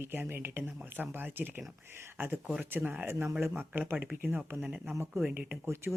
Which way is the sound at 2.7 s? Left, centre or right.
Right.